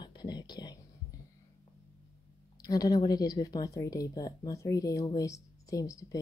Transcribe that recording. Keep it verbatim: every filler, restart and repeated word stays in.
Pinocchio. I don't know what it is with my three D, but my three D always seems to be.